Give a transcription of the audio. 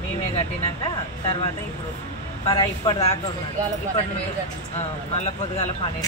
మేమే కట్టినాక తర్వాత ఇప్పుడు ఇప్పటిదాకా ఉన్నాడు. ఇప్పటి మళ్ళీ పొద్దుగాల 12.